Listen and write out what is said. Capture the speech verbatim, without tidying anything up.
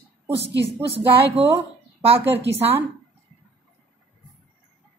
उस किस, उस गाय को पाकर किसान।